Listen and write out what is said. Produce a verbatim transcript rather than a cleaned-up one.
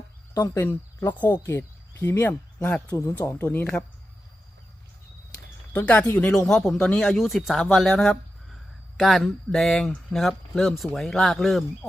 ต้องเป็นล็อกโคเกรดพรีเมียมรหัส ศูนย์ศูนย์สอง ตัวนี้นะครับ ต้นกล้าที่อยู่ในโรงเพาะผมตอนนี้อายุ สิบสาม วันแล้วนะครับ ก้านแดงนะครับ เริ่มสวยรากเริ่ม